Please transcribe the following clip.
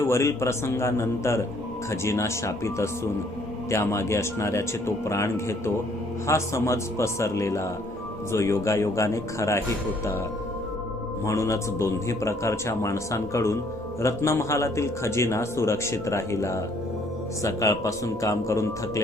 वरील प्रसंगानंतर खजिना शापित असून त्यामागे असणाऱ्याचे तो प्राण घेतो हा समज पसरलेला, जो योगायोगाने खराही होता. म्हणूनच दोन्ही प्रकारच्या माणसांकडून रत्नमहालातील खजिना सुरक्षित राहिला. सकाळपासून काम करून थकले.